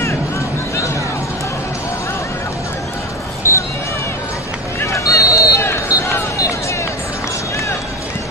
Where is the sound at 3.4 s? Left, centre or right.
Left.